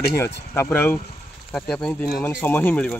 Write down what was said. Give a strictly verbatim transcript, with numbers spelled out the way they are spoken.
ହିଁ ଅଛି, ତାପରେ ଆଉ କାଟିବା ପାଇଁ ଦିନ ମାନେ ସମୟ ହିଁ ମିଳିବନି।